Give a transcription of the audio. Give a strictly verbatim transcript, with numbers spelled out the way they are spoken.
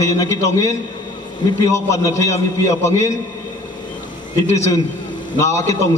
Na kitongin mi pi ho pan na theya mi pi apangin hitisun na kitong.